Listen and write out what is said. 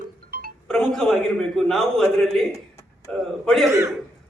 ಪ್ರಮುಖವಾಗಿರಬೇಕು. ನಾವು ಅದರಲ್ಲಿ ಹೊಳೆಯಬೇಕು.